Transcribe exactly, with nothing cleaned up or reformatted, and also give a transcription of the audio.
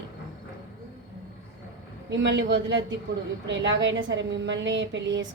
మిమ్మల్ని వదలద్దు ఇప్పుడు. ఇప్పుడు ఎలాగైనా సరే మిమ్మల్ని పెళ్లి.